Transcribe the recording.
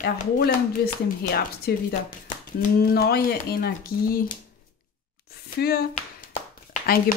Erholen und wirst im Herbst hier wieder neue Energie für ein